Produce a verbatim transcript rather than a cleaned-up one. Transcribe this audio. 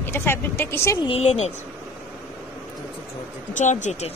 এটা ফ্যাব্রিকটা কিসের? লিলেনের, জর্জেটের।